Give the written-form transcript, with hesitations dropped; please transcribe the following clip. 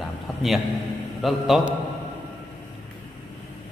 Giảm thoát nhiệt rất là tốt.